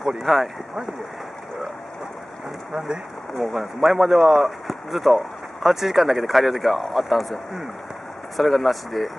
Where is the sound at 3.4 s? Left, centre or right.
Centre.